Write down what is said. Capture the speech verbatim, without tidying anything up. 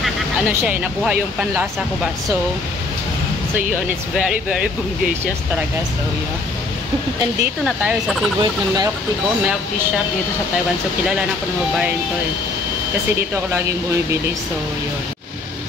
Ano siya eh, nakuha yung panlasa ko ba. So, so yun, it's very, very bongacious talaga. So, yun. Nandito na tayo sa favorite na milk tea ko, milk tea shop dito sa Taiwan. So, kilala na ako ng babae to eh. Kasi dito ako laging bumibili. So, yun.